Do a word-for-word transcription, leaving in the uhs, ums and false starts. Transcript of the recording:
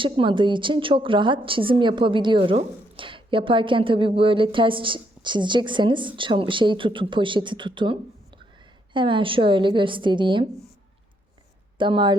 Çıkmadığı için çok rahat çizim yapabiliyorum. Yaparken tabii böyle ters çizecekseniz şeyi tutun, poşeti tutun. Hemen şöyle göstereyim. Damar.